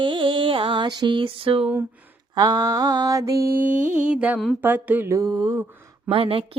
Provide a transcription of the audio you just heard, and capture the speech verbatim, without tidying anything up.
ఆశీస్సు. ఆది దంపతులు మనకి.